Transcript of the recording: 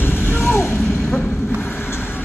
No.